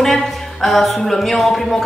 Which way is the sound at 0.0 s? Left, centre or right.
Centre.